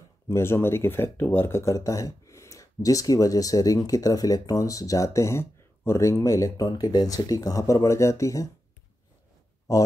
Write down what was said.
Mesomeric effect work करता है, जिसकी वजह से रिंग की तरफ इलेक्ट्रॉन्स जाते हैं और रिंग में इलेक्ट्रॉन की डेंसिटी कहाँ पर बढ़ जाती है?